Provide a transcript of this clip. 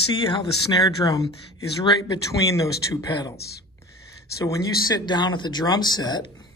See how the snare drum is right between those two pedals. So when you sit down at the drum set,